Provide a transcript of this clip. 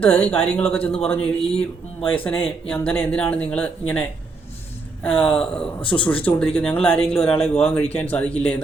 ഈ കാര്യങ്ങളൊക്കെ ചെന്ന് പറഞ്ഞു, ഈ വയസ്സനെ, ഈ അന്ധനെ എന്തിനാണ് നിങ്ങൾ ഇങ്ങനെ ശുശ്രൂഷിച്ചുകൊണ്ടിരിക്കുന്നത്? ഞങ്ങൾ ആരെങ്കിലും ഒരാളെ വിവാഹം കഴിക്കാൻ സാധിക്കില്ലേ?